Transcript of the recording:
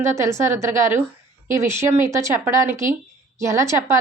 తెలుసా రుద్రగారు? ఈ విషయం మీతో చెప్పడానికి ఎలా చెప్పాలి?